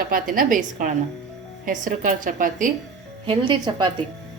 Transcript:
ಚಪಾತಿನ ಬೇಯಿಸ್ಕೊಳ್ಳೋಣ. ಹೆಸರು ಕಾಳು ಚಪಾತಿ, ಹೆಲ್ದಿ ಚಪಾತಿ.